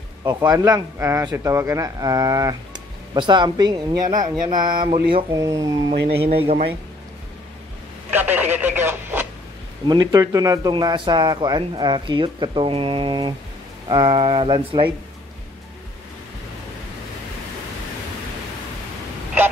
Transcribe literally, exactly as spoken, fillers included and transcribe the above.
O kuan lang, ah, si tawag na, ah, basta amping unya na, unya na mulihok kung mohinay-hinay gamay. Copy, sige, thank you. Monitor to na tong naa sa kuan, ah, kiyot katong ah, landslide.